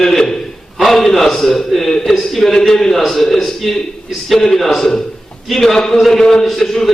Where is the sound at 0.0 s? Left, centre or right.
Centre.